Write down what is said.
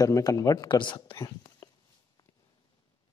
में कन्वर्ट कर सकते हैं।